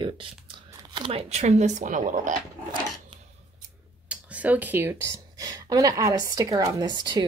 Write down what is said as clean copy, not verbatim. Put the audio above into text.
I might trim this one a little bit. So cute. I'm gonna add a sticker on this too.